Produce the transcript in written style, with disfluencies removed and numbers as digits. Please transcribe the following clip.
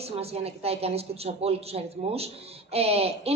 Σημασία να κοιτάει κανείς και τους απόλυτους αριθμούς. Είναι